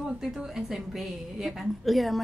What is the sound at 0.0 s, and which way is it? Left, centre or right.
A woman's voice, centre.